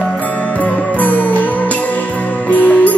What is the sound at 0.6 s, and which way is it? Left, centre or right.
Music, left.